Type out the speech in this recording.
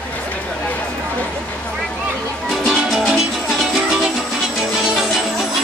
(no speech)